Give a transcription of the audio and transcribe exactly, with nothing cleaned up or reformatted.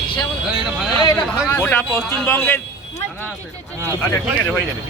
গোটা পশ্চিমবঙ্গের। আচ্ছা, ঠিক আছে, হয়ে যাবে।